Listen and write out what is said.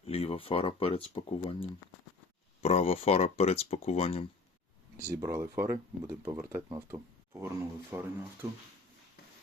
Ліва фара перед спакуванням. Права фара перед спакуванням. Зібрали фари, будемо повертати на авто. Повернули фари на авто.